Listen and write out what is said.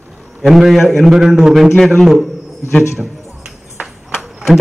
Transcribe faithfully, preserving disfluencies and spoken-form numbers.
ఎనభై ఎనభై రెండు వెంటిలేటర్లు ఇచ్చొచ్చినాం.